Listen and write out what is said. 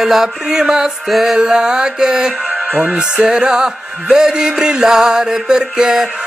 La prima stella che ogni sera vedi brillare, perché.